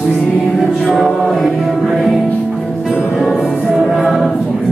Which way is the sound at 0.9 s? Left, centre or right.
Centre.